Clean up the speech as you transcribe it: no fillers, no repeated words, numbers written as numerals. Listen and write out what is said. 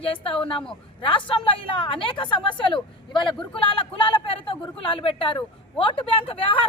చేస్తా ఉన్నాము. రాష్ట్రంలో ఇలా అనేక సమస్యలు, ఇవాళ గురుకులాల కులాల పేరుతో గురుకులాలు పెట్టారు. ఓటు బ్యాంకు వ్యవహారం.